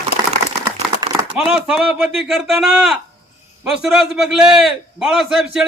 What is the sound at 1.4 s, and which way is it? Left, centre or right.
A man's voice, centre.